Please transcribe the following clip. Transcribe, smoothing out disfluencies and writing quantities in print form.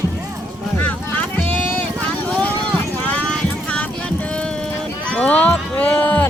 อ้าว พาเซ พาลูก ไป แล้วพาเพื่อนเดิน โอ้ เดิน